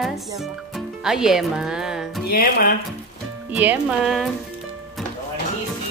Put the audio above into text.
Yema. Ah, yema. Yema. Yema.